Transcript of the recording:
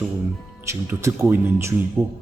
조금 지금 또 듣고 있는 중이고.